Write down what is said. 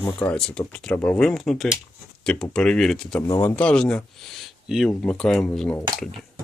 Вмикається. Тобто треба вимкнути, типу перевірити там навантаження, і вмикаємо знову тоді.